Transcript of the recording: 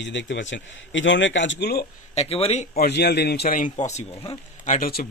এই যে দেখতে পাচ্ছেন, এই ধরনের কাজগুলো একেবারেই অরিজিনাল ডেনিম ছাড়া ইম্পসিবল। হ্যাঁ, আর এটা হচ্ছে।